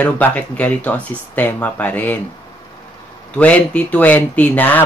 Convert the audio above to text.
Pero bakit ganito ang sistema pa rin? 2020 na,